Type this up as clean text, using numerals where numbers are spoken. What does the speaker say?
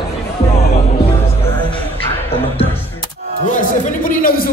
Right, so if anybody knows the